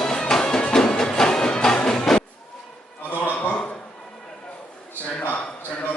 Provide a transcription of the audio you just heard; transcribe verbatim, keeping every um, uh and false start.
അതോടൊപ്പം ചെണ്ട ചെണ്ട.